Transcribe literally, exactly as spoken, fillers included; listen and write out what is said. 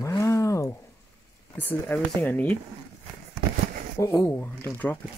Wow, this is everything I need. Oh, oh, don't drop it.